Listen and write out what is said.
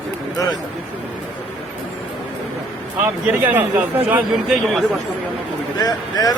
Evet. Abi geri gelmeniz lazım. Şu an görüntüye giriyorsunuz. Değerli